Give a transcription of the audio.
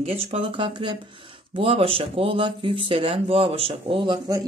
Geç balık akrep, boğa başak oğlak, yükselen boğa başak oğlakla.